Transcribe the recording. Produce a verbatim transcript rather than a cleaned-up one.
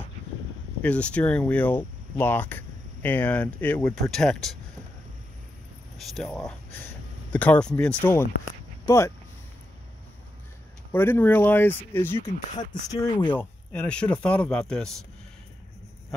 Is a steering wheel lock, and it would protect Stella, the car from being stolen. But what I didn't realize is you can cut the steering wheel, and I should have thought about this.